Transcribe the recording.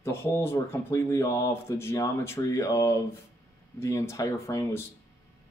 The holes were completely off. The geometry of the entire frame was